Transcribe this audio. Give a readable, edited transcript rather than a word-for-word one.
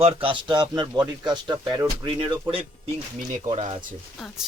আর কাজটা আপনার বডির কাজটা প্যারট গ্রিনের ওপরে পিঙ্ক মিনে করা আছে। আচ্ছা।